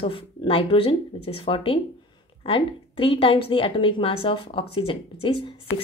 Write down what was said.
Of nitrogen, which is 14, and 3 times the atomic mass of oxygen, which is 16.